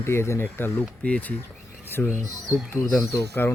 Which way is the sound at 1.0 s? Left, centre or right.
Left.